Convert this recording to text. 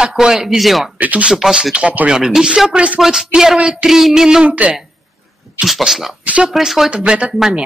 такое Визион. Et tout se passe les 3 premières minutes. И все происходит в первые 3 минуты. Tout se passe là. Все происходит в этот момент.